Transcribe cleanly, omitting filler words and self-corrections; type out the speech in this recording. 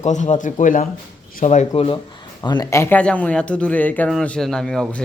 কথাবার্তা কইলাম, সবাই কইলো এখন একা যাবো এত দূরে, এই কারণে সেজন্য আমি অবশ্যই।